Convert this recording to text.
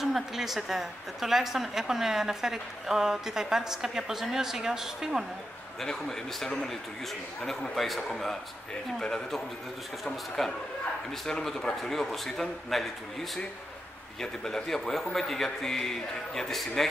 Να κλείσετε, τουλάχιστον έχουν αναφέρει ότι θα υπάρξει κάποια αποζημίωση για όσους φύγουν. Εμείς θέλουμε να λειτουργήσουμε. Δεν έχουμε πάει ακόμα εκεί πέρα, δεν το σκεφτόμαστε καν. Εμείς θέλουμε το πρακτορείο όπως ήταν να λειτουργήσει για την πελατεία που έχουμε και για τη συνέχεια.